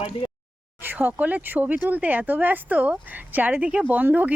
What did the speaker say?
সকলে ছবি তুলতে এত ব্যস্ত, চারিদিকে বন্ধ।